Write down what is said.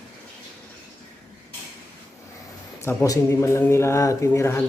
Tapos hindi man lang nila tinirahan.